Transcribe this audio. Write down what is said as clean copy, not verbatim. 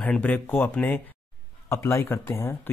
Hand brake को अपने apply करते हैं तो।